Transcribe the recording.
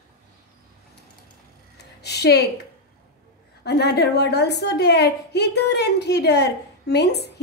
Shake. Another word also there, hither and thither, means.